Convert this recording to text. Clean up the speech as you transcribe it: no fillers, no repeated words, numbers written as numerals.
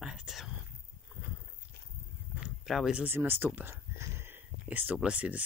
Eto. Pravo izlazim na stubel. Iz stubla se ide.